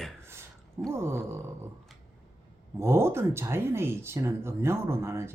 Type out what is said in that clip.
뭐 모든 자연의 이치는 음양으로 나눠져.